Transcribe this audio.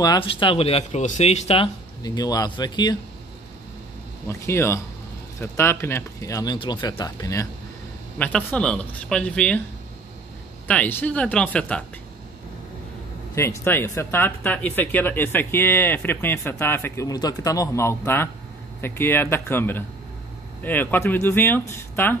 O Asus, tá? Vou ligar aqui pra vocês, tá? Liguei o Asus aqui. Aqui, ó. Setup, né? Porque ela não entrou no setup, né? Mas tá funcionando. Vocês podem ver. Tá aí, deixa eu entrar no setup. Gente, tá aí, o setup, tá? Esse aqui é frequência, tá? Esse aqui, o monitor aqui tá normal, tá? Esse aqui é da câmera. É 4200, tá?